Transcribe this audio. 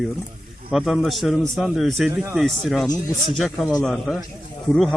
Vatandaşlarımızdan da özellikle istirhamı bu sıcak havalarda kuru